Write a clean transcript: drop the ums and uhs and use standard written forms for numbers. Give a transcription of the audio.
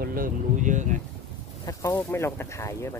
คนเริ่มรู้เยอะไง ถ้าเขาไม่ลงตะข่ายเยอะมัน